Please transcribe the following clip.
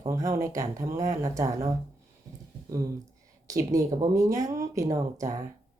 ของเฮาในการทำงานนะจ้าเนาะ คลิปนี้ก็บ่มีหยังพี่น้องจ๋า